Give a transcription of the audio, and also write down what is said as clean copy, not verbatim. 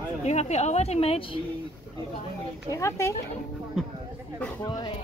You happy at our wedding, Mage? You happy? Good boy.